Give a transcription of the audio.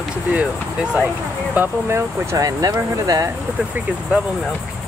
To do. There's like bubble milk, which I never heard of that. What the freak is bubble milk?